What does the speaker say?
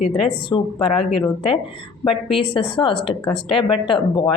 ಇದ್ದರೆ ಸೂಪರಾಗಿರುತ್ತೆ. But pieces ಅಷ್ಟಕ್ಕಷ್ಟೇ. But.